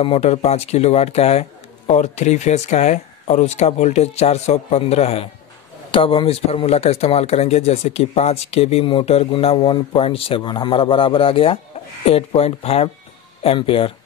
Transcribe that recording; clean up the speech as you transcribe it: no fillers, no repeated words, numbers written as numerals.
Motor 5 kilowatt का है और 3 फेज का है और उसका वोल्टेज 415 है। तब हम इस फार्मूला का इस्तेमाल करेंगे, जैसे कि 5 kV motor गुना 1.7 हमारा बराबर आ गया 8.5 एम्पियर।